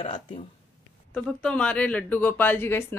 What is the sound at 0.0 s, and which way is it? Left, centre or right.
Speech, left.